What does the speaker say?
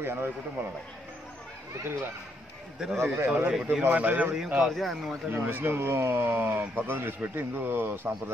80 కుటుంబాలు ఉన్నాయి. దాదాపుగా 80 కుటుంబాలు ఉన్నాయి. ఈ ముస్లిం పద్ధతులు విడిచిపెట్టి హిందూ సాంప్రదాయం.